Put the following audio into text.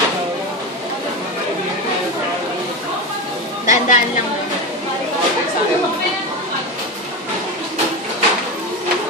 Dahan-dahan lang.